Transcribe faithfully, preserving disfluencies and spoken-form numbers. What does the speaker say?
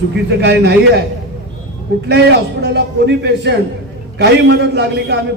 चुकीचं काही नाही आहे. कुठल्याही हॉस्पिटलला कोणी पेशंट काही मदत लागली का आम्ही.